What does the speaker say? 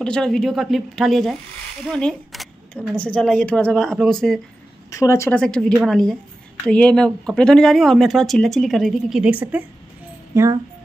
छोटे छोटे वीडियो का क्लिप उठा लिया जाए धोने। तो मैंने सोचा ये थोड़ा सा आप लोगों से थोड़ा छोटा सा एक वीडियो बना लिया जाए। तो ये मैं कपड़े धोने जा रही हूँ और मैं थोड़ा चिल्ला चिल्ली कर रही थी क्योंकि देख सकते हैं यहाँ।